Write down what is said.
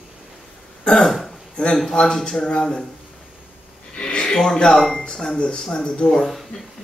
And then Paji turned around and stormed out and slammed the door.